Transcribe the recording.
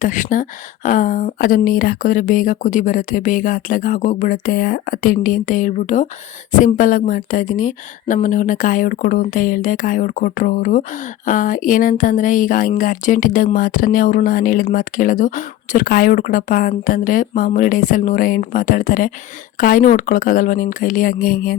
ತಕ್ಷಣ ಅದನ್ನು ನೀರು ಹಾಕಿದ್ರೆ ಬೇಗ ಕುದಿ ಬರುತ್ತೆ, ಬೇಗ ಅತ್ಲಾಗ ಆಗೋಗ್ಬಿಡುತ್ತೆ ತಿಂಡಿ ಅಂತ ಹೇಳ್ಬಿಟ್ಟು ಸಿಂಪಲಾಗಿ ಮಾಡ್ತಾಯಿದ್ದೀನಿ. ನಮ್ಮ ಮನೆಯವ್ರನ್ನ ಕಾಯಿ ಹೊಡ್ಕೊಡು ಅಂತ ಹೇಳಿದೆ, ಕಾಯಿ ಹೊಡ್ಕೊಟ್ರು ಅವರು. ಏನಂತಂದರೆ ಈಗ ಹಿಂಗೆ ಅರ್ಜೆಂಟ್ ಇದ್ದಾಗ ಮಾತ್ರನೇ ಅವರು ನಾನು ಹೇಳಿದ ಮಾತು ಕೇಳೋದು. ಒಂಚೂರು ಕಾಯಿ ಹೊಡ್ಕೊಡಪ್ಪ ಅಂತಂದರೆ ಮಾಮೂಲಿ ಡೇಸಲ್ಲಿ 108 ಮಾತಾಡ್ತಾರೆ. ಕಾಯಿನೂ ಹೊಡ್ಕೊಳಕ್ಕಾಗಲ್ವ ನಿನ್ನ ಕೈಲಿ, ಹಂಗೆ ಹಿಂಗೆ.